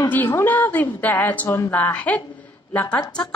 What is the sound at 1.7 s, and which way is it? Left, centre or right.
Speech, centre.